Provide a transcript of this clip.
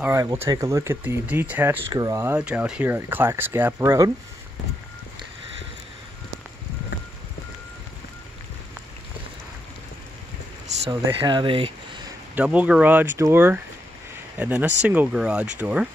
All right, we'll take a look at the detached garage out here at Clacks Gap Road. So they have a double garage door and then a single garage door.